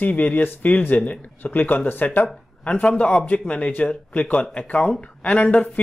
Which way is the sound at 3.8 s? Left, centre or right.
Left.